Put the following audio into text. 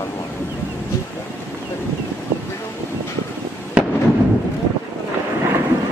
(no speech)